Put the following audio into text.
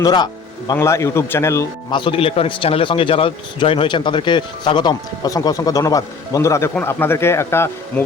বন্ধুরা, Bangla YouTube channel Masud electronics চ্যানেলের সঙ্গে যারা জয়েন হয়েছেন তাদেরকে স্বাগতম, অসংখ্য অসংখ্য ধন্যবাদ। বন্ধুরা দেখুন, আপনাদেরকে একটা